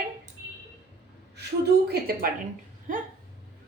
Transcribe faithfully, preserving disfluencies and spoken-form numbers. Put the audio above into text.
শুধু খেতে পারেন, হ্যাঁ।